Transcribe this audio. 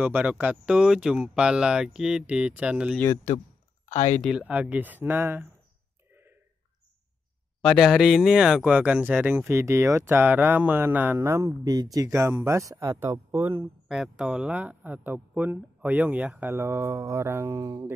Wabarakatuh. Jumpa lagi di channel YouTube Aidil Aghisna. Pada hari ini aku akan sharing video cara menanam biji gambas ataupun petola ataupun oyong ya, kalau orang di